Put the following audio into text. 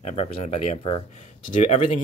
represented by the Emperor, to do everything